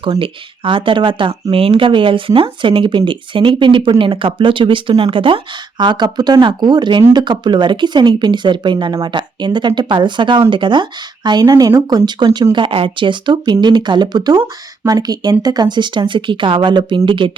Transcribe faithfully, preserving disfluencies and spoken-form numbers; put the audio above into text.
కోండి. ఆ తర్వాత మెయిన్గా వేయాల్సిన శనగపిండి. శనగపిండి ఇప్పుడు నేను కప్పులో చూపిస్తున్నాను కదా, ఆ కప్పుతో నాకు రెండు కప్పుల వరకు శనగపిండి సరిపోయింది అనమాట. ఎందుకంటే పలసగా ఉంది కదా, అయినా నేను కొంచెం కొంచెంగా యాడ్ చేస్తూ పిండిని కలుపుతూ మనకి ఎంత కన్సిస్టెన్సీకి కావాలో పిండి గట్టి.